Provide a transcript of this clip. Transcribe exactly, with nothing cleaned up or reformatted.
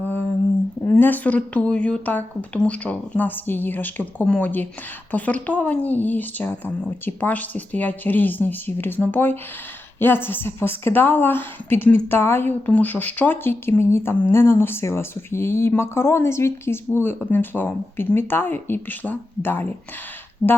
Не сортую так, тому що в нас є іграшки в комоді посортовані, і ще там у тій пачці стоять різні всі в різнобой. Я це все поскидала, підмітаю, тому що що тільки мені там не наносила Софія. Її макарони звідкись були, одним словом, підмітаю і пішла далі.